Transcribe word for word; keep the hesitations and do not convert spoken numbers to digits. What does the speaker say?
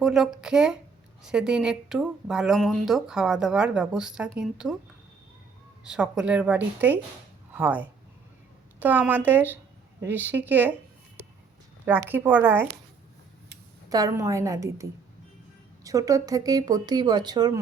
উপলক্ষে সেদিন একটু ভালো মন্দ খাওয়া দাওয়ার ব্যবস্থা কিন্তু সকলের বাড়িতেই হয়। তো আমাদের ঋষিকে রাখি পরায় তার ময়না দিদি। ছোটোর থেকেই প্রতি বছর।